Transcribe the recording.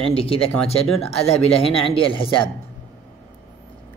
عندي كذا كما تشاهدون. أذهب إلى هنا عندي الحساب.